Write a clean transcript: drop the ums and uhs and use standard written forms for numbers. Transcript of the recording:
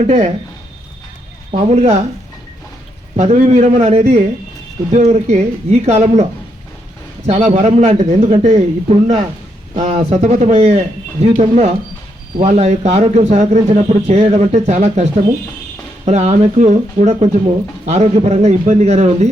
అంటే మామూలుగా పదవీ విరమణ అనేది ఉద్యోగులకి ఈ కాలంలో చాలా వరం లాంటిది. ఎందుకంటే ఇప్పుడున్న సతమతమయ్యే జీవితంలో వాళ్ళ యొక్క ఆరోగ్యం సహకరించినప్పుడు చేయడం అంటే చాలా కష్టము. మరి ఆమెకు కూడా కొంచెము ఆరోగ్యపరంగా ఇబ్బందిగానే ఉంది.